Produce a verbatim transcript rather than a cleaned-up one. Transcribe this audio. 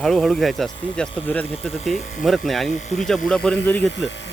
हळूहळू घ्यायचं असते, जास्त जोरात घेतलं तर ते मरत नाही आणि तुरीच्या बुडापर्यंत जरी घेतलं.